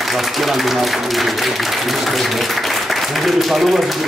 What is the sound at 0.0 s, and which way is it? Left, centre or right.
Speech, centre.